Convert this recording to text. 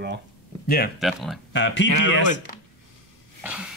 All. Yeah. Definitely. PPS.